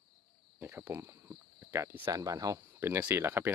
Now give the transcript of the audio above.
นี่ครับผม อากาศอีสานบ้านเฮาเป็นจั่งซี้ล่ะครับพี่